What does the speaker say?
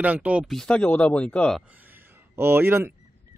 또 비슷하게 오다 보니까 이런.